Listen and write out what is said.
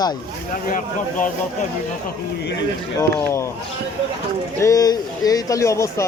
ও এই তাহলে অবস্থা।